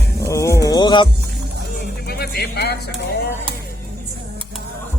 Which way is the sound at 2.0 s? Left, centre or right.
Left.